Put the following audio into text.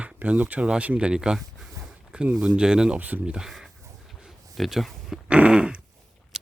변속차로 하시면 되니까 큰 문제는 없습니다. 됐죠?